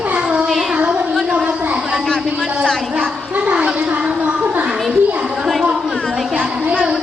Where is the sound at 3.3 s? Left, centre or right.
Right.